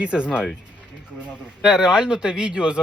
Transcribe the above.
Всі це знають. Це реально те відео за.